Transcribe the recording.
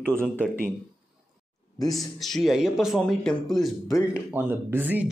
2013. This Sri Ayyappa Swamy temple is built on a busy